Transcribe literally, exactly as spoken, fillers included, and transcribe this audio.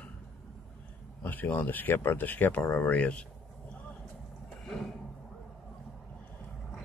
Must be one of the skipper, the skipper, wherever he is.